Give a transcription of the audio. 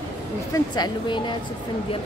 الفن تاع اللوينات والفن ديال.